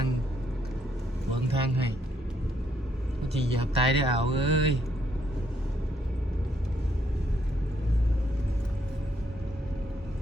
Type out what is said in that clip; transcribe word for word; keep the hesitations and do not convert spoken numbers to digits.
ขวางทางให้ มันสิเหยียบตายได้เอาเอ้ย